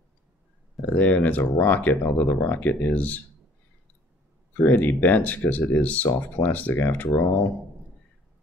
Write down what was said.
There, and it's a rocket, although the rocket is pretty bent because it is soft plastic after all.